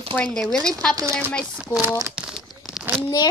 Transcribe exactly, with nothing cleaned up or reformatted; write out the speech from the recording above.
And they're really popular in my school. And they're